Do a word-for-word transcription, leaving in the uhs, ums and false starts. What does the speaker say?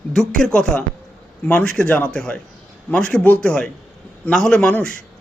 দুঃখের কথা মানুষকে জানাতে হয়, মানুষকে বলতে হয়, না হলে মানুষ।